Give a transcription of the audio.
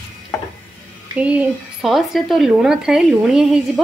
ଏଇ ସସ୍ରେ ତ ଲୁଣ ଥାଏ, ଲୁଣିଆ ହେଇଯିବ।